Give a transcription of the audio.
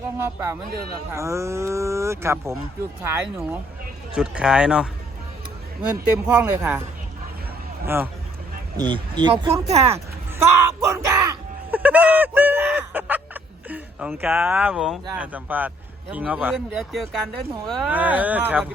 ก็เงาะป่าเหมือนเดิมแหละค่ะ เออครับผม จุดขายหนู จุดขายเนาะ เงินเต็มห้องเลยค่ะ เอานี่อีก ขอบคุณค่ะ ขอบคุณค่ะ ขอบคุณค่ะ ขอบคุณครับผม จ้า ให้สัมภาษณ์ เดี๋ยว พี่เงาะป่ะ มื้ออื่นเดี๋ยวเจอกันเด้อหนูเอ้ย เออครับ